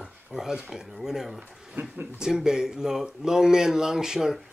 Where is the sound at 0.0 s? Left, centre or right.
Centre.